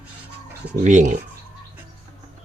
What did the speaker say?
วิ่ง